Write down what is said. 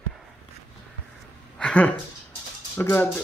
Look at that.